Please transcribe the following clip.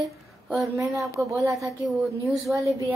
और मैंने आपको बोला था कि वो न्यूज़ वाले भी।